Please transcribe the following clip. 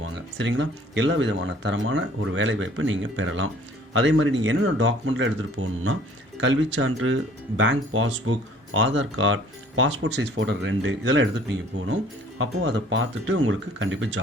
சரிங்களா? எல்லா விதமான தரமான ஒரு வேலைவாய்ப்பு நீங்கள் பெறலாம். அதே மாதிரி நீங்கள் என்னென்ன டாக்குமெண்ட்லாம் எடுத்துகிட்டு போகணுன்னா, கல்விச்சான்று, bank passbook, Aadhaar card, passport size photo 2, இதெல்லாம் எடுத்துகிட்டு நீங்கள் போகணும். அப்போது அதை பார்த்துட்டு உங்களுக்கு கண்டிப்பாக ஜாப்.